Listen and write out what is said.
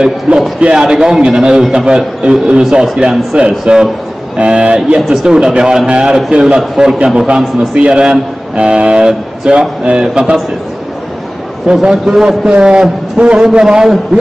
Blott fjärde gången den är utanför USAs gränser. Så jättestort att vi har den här och kul att folk kan få chansen att se den. Så ja, fantastiskt. Som sagt, du åkte 200 varv.